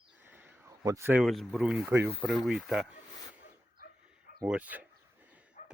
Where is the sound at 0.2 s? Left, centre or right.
Right.